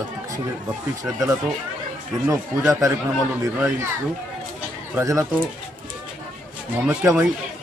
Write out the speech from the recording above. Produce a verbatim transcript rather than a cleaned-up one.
భక్తి భక్తి శ్రద్ధలతో ఎన్నో పూజా కార్యక్రమాలు నిర్వహిస్తూ ప్రజలతో మమేకమై.